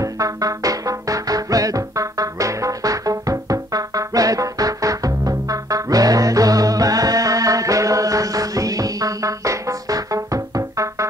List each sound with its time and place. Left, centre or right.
0.0 s music: right